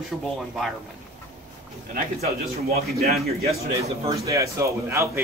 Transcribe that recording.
Sociable environment. And I can tell just from walking down here yesterday is the first day I saw without.